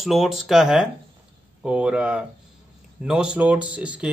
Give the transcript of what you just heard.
Slots का है और 9 स्लॉट्स इसके।